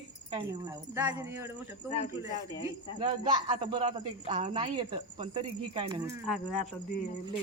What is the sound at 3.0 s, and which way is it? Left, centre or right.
Speech, right.